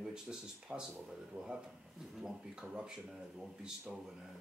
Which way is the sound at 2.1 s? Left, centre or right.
Centre.